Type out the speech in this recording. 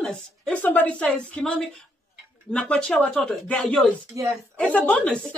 If somebody says, "Kimami, nakuachia watoto, they are yours." Yes. It's a bonus.